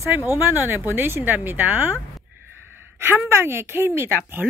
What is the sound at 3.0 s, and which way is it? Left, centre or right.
Speech, right.